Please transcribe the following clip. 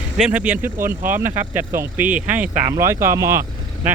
เล่มทะเบียนชุดโอนพร้อมนะครับ จัดส่งฟรีให้ 300 กม. นะ